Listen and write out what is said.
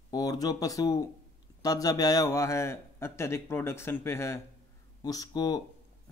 और जो पशु ताज़ा ब्याया हुआ है, अत्यधिक प्रोडक्शन पे है, उसको।